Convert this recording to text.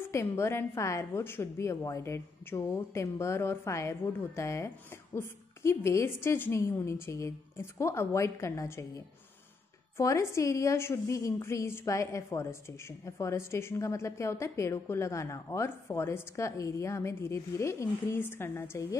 Timber and firewood should be avoided. जो timber और firewood होता है उसकी वेस्टेज नहीं होनी चाहिए, इसको अवॉइड करना चाहिए। Forest area should be increased by afforestation. Afforestation का मतलब क्या होता है? पेड़ों को लगाना, और फॉरेस्ट का एरिया हमें धीरे धीरे इंक्रीज करना चाहिए।